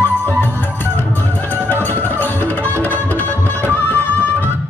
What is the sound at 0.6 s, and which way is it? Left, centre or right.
Music, left.